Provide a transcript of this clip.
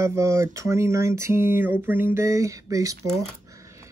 Have a 2019 opening day baseball.